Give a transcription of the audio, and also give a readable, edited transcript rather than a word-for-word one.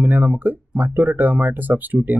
നമുക്ക് മറ്റൊരു ടേമായിട്ട് സബ്സ്റ്റിറ്റ്യൂട്ട് ചെയ്യാം.